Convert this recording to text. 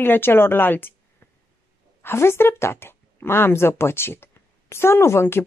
Celorlalți. Aveți dreptate, m-am zăpăcit. Să nu vă închipuiți.